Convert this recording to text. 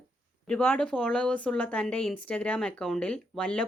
ഒരുപാട് ഫോളോവേഴ്സുള്ള തന്റെ ഇൻസ്റ്റഗ്രാം അക്കൗണ്ടിൽ വല്ല.